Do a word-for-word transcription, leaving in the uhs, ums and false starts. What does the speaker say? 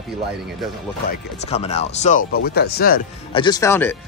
Lighting, it doesn't look like it's coming out. So, but with that said, I just found it.